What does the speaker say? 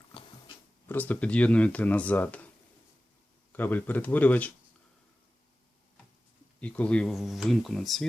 Просто під'єднуєте назад кабель-перетворювач, і коли вимкнуть світло,